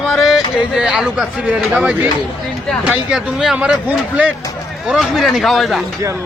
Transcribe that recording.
আমারে এই যে আলু কাচ্চি বিরিয়ানি খাওয়াইছি, কালকে তুমি আমারে ফুল প্লেট ওরস বিরিয়ানি খাওয়াইবা।